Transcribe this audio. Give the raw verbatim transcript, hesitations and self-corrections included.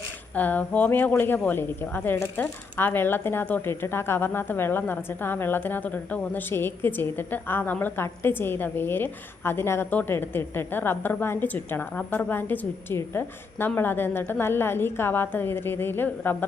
Homeo ഗുളിക പോലെ ഇരിക്കും. അതെടുത്ത് ആ വെള്ളത്തിനകത്തോട്ട് ഇട്ടിട്ട്, ആ കവറിനകത്ത് വെള്ളം നിറച്ചിട്ട് ആ വെള്ളത്തിനകത്തോട്ടിട്ട് ഒന്ന് ഷേക്ക് ചെയ്തിട്ട് ആ നമ്മൾ കട്ട് ചെയ്ത വേര് അതിനകത്തോട്ട് എടുത്തിട്ടിട്ട് റബ്ബർ ബാൻഡ് ചുറ്റണം. റബ്ബർ ബാൻഡ് ചുറ്റിയിട്ട് നമ്മളത് എന്നിട്ട് നല്ല ലീക്കാവാത്ത രീതിയിൽ റബ്ബർ.